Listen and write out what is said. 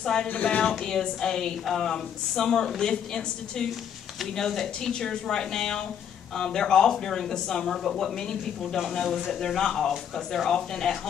Excited about is a summer lift Institute. We know that teachers right now, they're off during the summer, but what many people don't know is that they're not off because they're often at home.